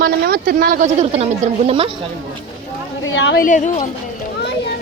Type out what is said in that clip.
మనమేమో తిరునాళ్ళకి వచ్చి తిరుగుతున్నాం ఇద్దరం. గుండమ్మ. 50 లేదు, 100 లేదు.